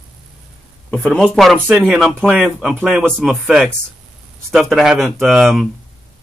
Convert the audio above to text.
But for the most part, I'm sitting here and I'm playing with some effects, stuff that I haven't.